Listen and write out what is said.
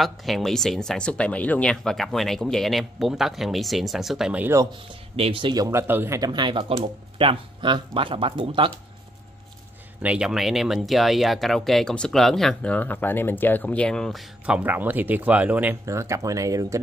Tấc, hàng Mỹ xịn sản xuất tại Mỹ luôn nha. Và cặp ngoài này cũng vậy anh em, 4 tấc, hàng Mỹ xịn sản xuất tại Mỹ luôn. Đều sử dụng là từ 220 và con 100 ha, bass là bass 4 tấc. Này dòng này anh em mình chơi karaoke công suất lớn ha, đó, hoặc là anh em mình chơi không gian phòng rộng thì tuyệt vời luôn anh em. Đó, cặp ngoài này đường kính.